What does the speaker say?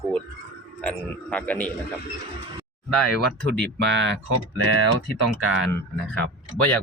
กูด อันผักอันนี้นะครับ ได้วัตถุดิบมาครบแล้วที่ต้องการนะครับบ่อยาก